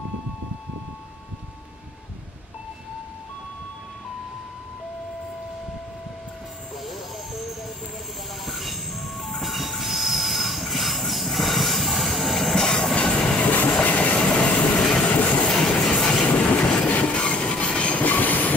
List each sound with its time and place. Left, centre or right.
6.8 s vehicle: centre
8.5 s train: centre
12.9 s train: left
13.8 s train: left
14.3 s train: left
14.8 s train: centre
16.3 s train: left
16.8 s train: left
17.2 s a sound: left
17.9 s train: left